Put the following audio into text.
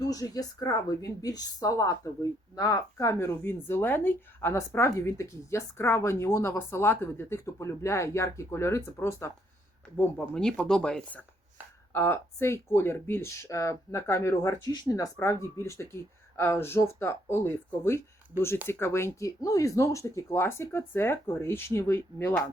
Дуже яскравий, він більш салатовий. На камеру він зелений, а насправді він такий яскраво неоново-салатовий. Для тих, хто полюбляє яркі кольори, це просто бомба. Мені подобається. Цей колір більш на камеру гарчичний, насправді більш такий жовто-оливковий, дуже цікавенький. Ну і знову ж таки класика, це коричневий Мілан.